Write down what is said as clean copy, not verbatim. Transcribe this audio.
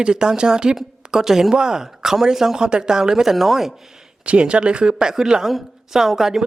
ติดตามชนาธิปก็จะเห็นว่าเขาไม่ได้สร้างความแตกต่างเลยแม้แต่น้อย ที่เห็นชัดเลยคือแปะขึ้นหลัง สร้างโอกาสยิง